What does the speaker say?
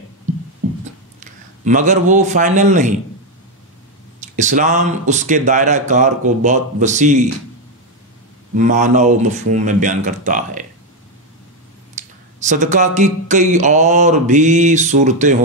मगर वो फाइनल नहीं। इस्लाम उसके दायरा कार को बहुत वसी माना व मफ़हूम में बयान करता है। सदका की कई और भी सूरतें।